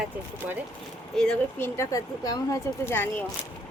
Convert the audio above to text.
একটু পরে। এই দেখো পিনটা কেমন হয়েছে একটু জানিও।